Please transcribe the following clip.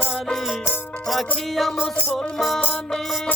রাখিয়া মুসলমানি।